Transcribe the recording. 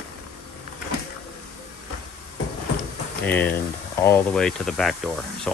And all the way to the back door. So